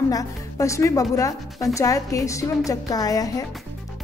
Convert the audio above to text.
मामला पश्चिमी बबुरा पंचायत के शिवम चक का आया है।